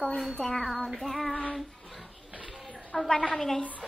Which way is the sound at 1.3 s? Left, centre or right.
Left.